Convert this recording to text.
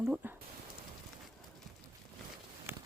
ดู